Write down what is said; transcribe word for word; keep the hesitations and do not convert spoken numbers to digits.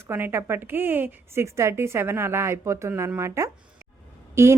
చేసుకునేటప్పటికి six thirty seven అలా అయిపోతుంది అనమాట. ఈ.